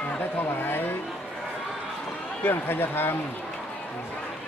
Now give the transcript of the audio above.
ได้ถวาย เครื่องไทยธรรม